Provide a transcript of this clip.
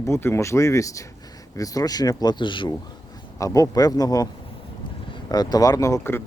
Бути можливість відстрочення платежу або певного товарного кредиту.